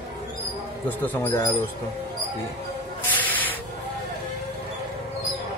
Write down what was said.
कुछ तो समझ आया दोस्तों कि।